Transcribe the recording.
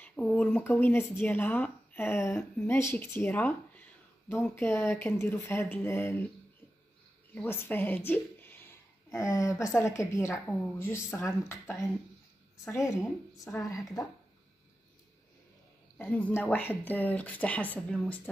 والمكونات ديالها ماشي كثيرة. Donc كنديروا في هاد الوصفة هذه بصله كبيرة وجوج صغار مقطعين صغيرين صغار هكذا. عندنا واحد الكفتة حسب المستوى.